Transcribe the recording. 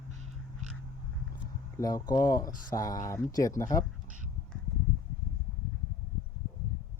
แล้วก็37นะครับ